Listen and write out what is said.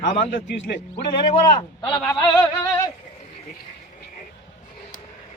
हा, मागतात 30ले. कुठे रे गोरा? चला बाबा.